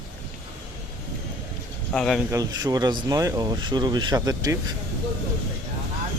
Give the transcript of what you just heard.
আগামীকাল শুভরাজ 9 ও সুরভি 7-এর ট্রিপ।